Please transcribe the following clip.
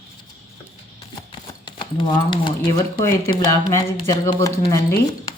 వామ్మో, ఎవరికో అయితే బ్లాక్ మ్యాజిక్ జరగబోతుందండి.